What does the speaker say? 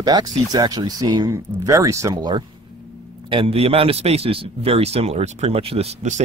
The back seats actually seem very similar, and the amount of space is very similar. It's pretty much the same.